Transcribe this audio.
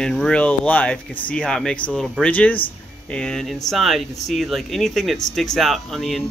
In real life, you can see how it makes the little bridges, and inside you can see like anything that sticks out on the